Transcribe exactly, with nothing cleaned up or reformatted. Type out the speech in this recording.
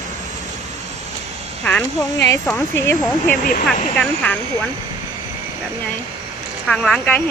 ฐานโค้งใหญ่สองสี่หกเฮฟวี่พักคือกันฐานขวน แบบใหญ่ ข้างหลังไกล。